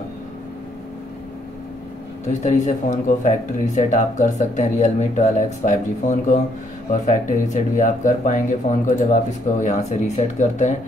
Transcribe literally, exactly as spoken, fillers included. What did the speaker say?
तो इस तरीके से फ़ोन को फैक्ट्री रीसेट आप कर सकते हैं Realme twelve X five G phone को, और फैक्ट्री रीसेट भी आप कर पाएंगे फ़ोन को जब आप इसको यहाँ से रीसेट करते हैं।